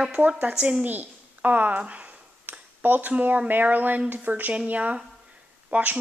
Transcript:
Airport that's in the Baltimore, Maryland, Virginia, Washington.